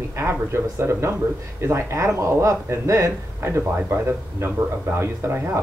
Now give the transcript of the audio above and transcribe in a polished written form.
The average of a set of numbers is I add them all up and then I divide by the number of values that I have.